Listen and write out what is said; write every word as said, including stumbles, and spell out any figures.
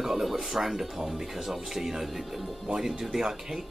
Got a little bit frowned upon because obviously, you know, why didn't you do the arcade?